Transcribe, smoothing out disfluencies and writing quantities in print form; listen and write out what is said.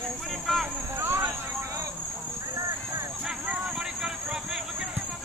Win it back. Hey, somebody's got to drop in. Look at him.